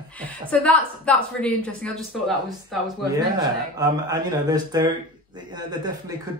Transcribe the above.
So that's really interesting. I just thought that was worth mentioning. And you know, there definitely could